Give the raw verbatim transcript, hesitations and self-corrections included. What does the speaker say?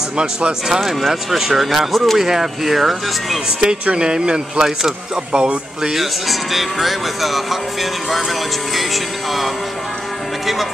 Much less time, that's for sure. Now, who do we have here? State your name and place of abode, please. Yes, this is Dave Gray with uh, Huck Finn Environmental Education. Um, I came up